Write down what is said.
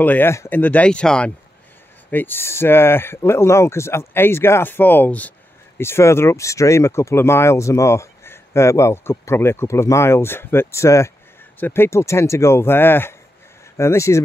Here in the daytime. It's little known because Aysgarth Falls is further upstream a couple of miles or more. Well, probably a couple of miles, but so people tend to go there. And this is a